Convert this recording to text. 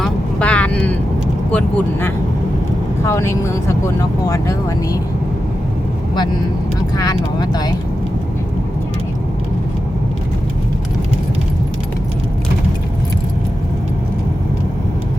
บ้าน กวนบุญนะ เข้าในเมืองสกลนครเด้อวันนี้ วันอังคารบอกว่าต่อย